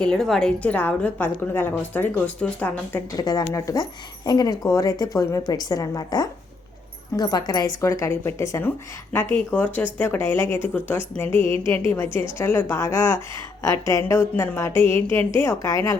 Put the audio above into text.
వెళ్ళాడు. వాడు నుంచి రావడమే 11 అలాగ వస్తాడు. ఇంక వస్తూ వస్తూ అన్నం తింటాడు కదా అన్నట్టుగా ఇంకా నేను కూర అయితే పొయ్యి మీద పెట్టాను అనమాట. ఇంకా పక్క రైస్ కూడా కడిగి పెట్టేశాను. నాకు ఈ కూర చూస్తే ఒక డైలాగ్ అయితే గుర్తొస్తుందండి. ఏంటి అంటే ఈ మధ్య ఇన్స్టాలో బాగా ట్రెండ్ అవుతుందన్నమాట. ఏంటి అంటే ఒక ఆయన వాళ్ళ